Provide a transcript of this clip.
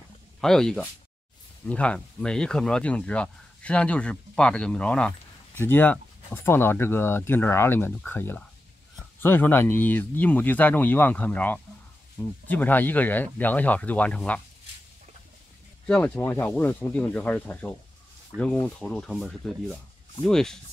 还有一个，你看每一棵苗定植啊，实际上就是把这个苗呢直接放到这个定植篮里面就可以了。所以说呢，你一亩地栽种1万棵苗，基本上一个人2个小时就完成了。这样的情况下，无论从定植还是采收，人工投入成本是最低的，因为。